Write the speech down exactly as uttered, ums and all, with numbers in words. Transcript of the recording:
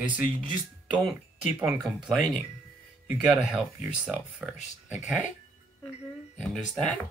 Okay, so you just don't keep on complaining. You gotta help yourself first, okay? Mm-hmm. You understand?